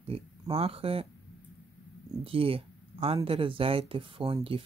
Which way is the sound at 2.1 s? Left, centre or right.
Right.